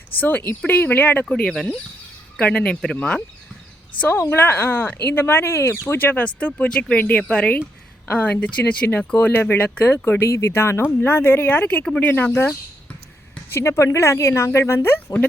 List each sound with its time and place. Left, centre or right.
0.2 s speech: left
1.3 s speech: centre
4.2 s speech: left
13.5 s speech: left